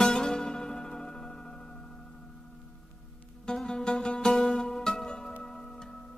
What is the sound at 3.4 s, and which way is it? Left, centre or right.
Music, centre.